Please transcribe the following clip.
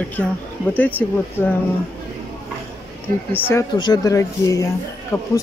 Вот эти вот 3,50 уже дорогие. Капуста.